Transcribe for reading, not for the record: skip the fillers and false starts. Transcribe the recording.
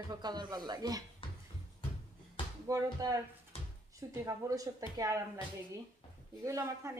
Colour ভালা লাগে। বড় তার সুতি কাপড় সব থাকি আরাম লাগে কি। এগুলো আমার থানি।